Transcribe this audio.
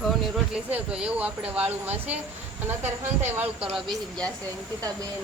ઘઉંની રોટલી છે, તો એવું આપણે વાળુમાં છે. અને અત્યારે હંધાઈ વાળું કરવા બેસી ગયા છે અંકિતાબેન.